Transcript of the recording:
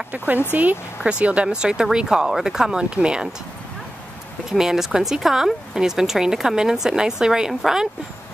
To Quincy, Krissi will demonstrate the recall or the come on command. The command is Quincy come, and he's been trained to come in and sit nicely right in front.